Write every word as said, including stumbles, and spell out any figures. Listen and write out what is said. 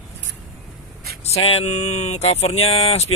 Sen covernya.